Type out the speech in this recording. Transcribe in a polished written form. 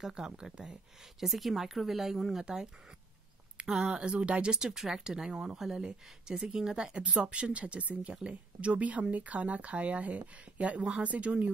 का काम करता है। जैसे कि माइक्रोविलाई गुन ngata जो डाइजेस्टिव ट्रैक्ट ना योन खलाले, जैसे कि ngata absorption छचे सिन क्या ले, जो भी हमने खाना खाया है या वहां से जो।